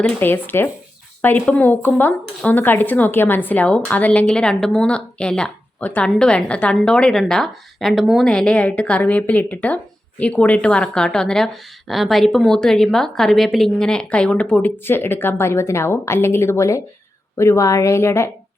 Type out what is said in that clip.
Taste. പരിപ്പ് മൂക്കുമ്പം ഒന്ന് കടിച്ച് നോക്കിയാൽ മനസ്സിലാവും. അതല്ലെങ്കിൽ 2-3 ഇല, തണ്ട് വേണ്ട, തണ്ടോടെ ഇടണ്ട, 2-3 ഇലയായിട്ട് കറിവേപ്പില ഇട്ടിട്ട് ഈ കൂടെ ഇട്ട് വറക്കാം കേട്ടോ. അന്നേരം പരിപ്പ് മൂത്ത് കഴിയുമ്പോൾ കറിവേപ്പില ഇങ്ങനെ കൈകൊണ്ട് പൊടിച്ച് എടുക്കാൻ പരുവത്തിനാവും. അല്ലെങ്കിൽ ഇതുപോലെ ഒരു വാഴയിലയുടെ.